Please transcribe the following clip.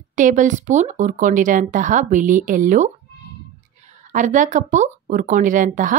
Table spoon ಹುರ್ಕೊಂಡಿರೋಂತಹ ಬಿಳಿ ಎಳ್ಳು, ಅರ್ಧ ಕಪ್ಪು ಹುರ್ಕೊಂಡಿರೋಂತಹ.